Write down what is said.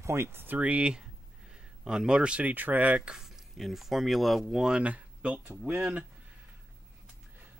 0.3 on Motor City Track in Formula One Built to Win.